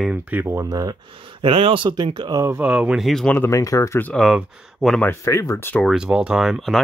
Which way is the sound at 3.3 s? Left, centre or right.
Left.